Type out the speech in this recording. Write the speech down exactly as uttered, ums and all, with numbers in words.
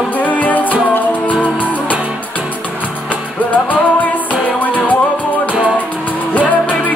A million times, but I always stay with you one more night. Yeah, baby.